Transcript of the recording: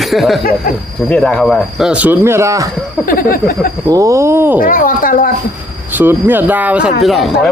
ละเอียดสูตรเมียดาเขาว่า เออ สูตรเมียดา โอ้ แต่ออกตลอด สูตรเมียดาว่าซั่นพี่น้อง ออก